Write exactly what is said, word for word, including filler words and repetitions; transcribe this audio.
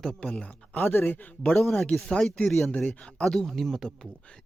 ತಪ್ಪಲ್ಲ, ಆದರೆ ಬಡವನಾಗಿ ಸಾಯ್ತೀರಿ ಅಂದರೆ ಅದು ನಿಮ್ಮ ತಪ್ಪು.